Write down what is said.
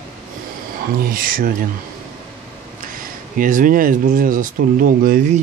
И еще один. Я извиняюсь, друзья, за столь долгое видео.